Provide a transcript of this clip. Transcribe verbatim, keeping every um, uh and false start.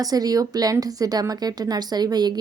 আছে Rio plant, যেটা আমাকে একটা নার্সারি ভাইয়া।